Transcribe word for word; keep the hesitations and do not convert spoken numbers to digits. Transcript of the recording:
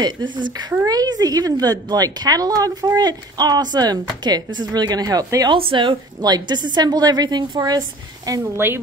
This is crazy. Even the like catalog for it. Awesome. Okay, this is really gonna help. They also like disassembled everything for us and labeled.